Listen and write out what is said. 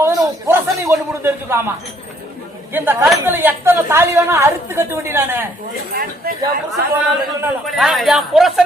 புரசனை கொண்டு போட்டு தெரிஞ்சுக்கலாமா? இந்த கழுத்துல எத்தனை தாலி வேணா அறுத்து கட்டு வேண்டி நானு. என் புருஷன். என் புருஷன்.